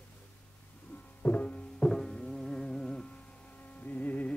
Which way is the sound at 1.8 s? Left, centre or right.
Centre.